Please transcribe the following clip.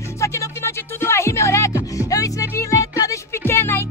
Só que no final de tudo a rima eureka. Eu escrevi letra desde pequena.